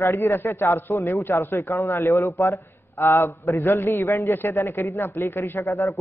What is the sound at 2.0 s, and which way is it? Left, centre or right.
Speech, left.